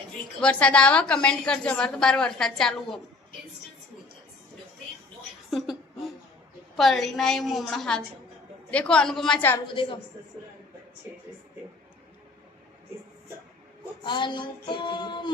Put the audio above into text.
વરસાદ આવે કમેન્ટ કરજો. અમારે તો બાર વરસાદ ચાલુ હો. પલળી ના એમ હમણાં હાલ. દેખો, અનુપમા ચાલુ, દેખો અનુપમા.